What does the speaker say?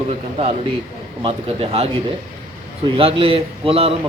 ಬೇಕಂತ ಆಲ್ರೆಡಿ ಮಾತುಕತೆ ಆಗಿದೆ. ಸೊ ಈಗಾಗಲೇ ಕೋಲಾರ.